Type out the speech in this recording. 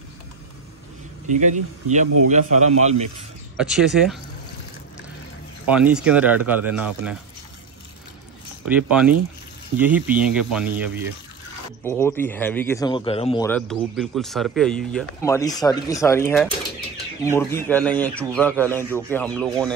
ठीक है जी, ये अब हो गया सारा माल मिक्स। अच्छे से पानी इसके अंदर ऐड कर देना आपने, और ये पानी यही पियेंगे पानी। अब ये बहुत ही हैवी किस्म का गर्म हो रहा है, धूप बिल्कुल सर पे आई हुई है। हमारी सारी की सारी है मुर्गी कह लें या चूज़ा कह लें, जो कि हम लोगों ने।